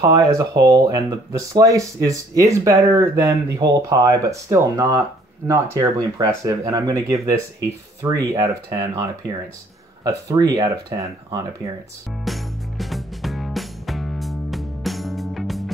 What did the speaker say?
Pie as a whole, and the slice is better than the whole pie, but still not terribly impressive. And I'm going to give this a 3 out of 10 on appearance. A 3 out of 10 on appearance.